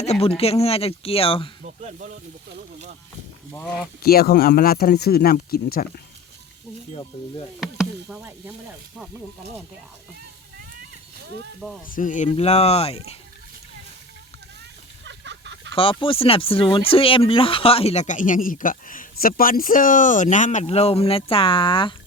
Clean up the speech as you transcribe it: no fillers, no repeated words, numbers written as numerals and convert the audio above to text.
แต่บุญเกียงเฮือจะเกี่ยว บ่เคลื่อนบ่รถนี่บ่เคลื่อนรถผมบ่ บ่ เกี่ยวของอำมาลาท่านซื้อน้ำกินฉัน เที่ยวไปเรื่อย ซื้อมาไว้ยังบ่แล้วฮอดมื้อมันก็แล่นไปเอาอึดบ่ ซื้อเอ็มร้อย ขอผู้สนับสนุนซื้อเอ็มร้อยแล้วก็อิหยังอีกก็สปอนเซอร์น้ำอัดลมนะจ๊ะ